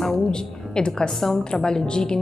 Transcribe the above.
Saúde, educação, trabalho digno.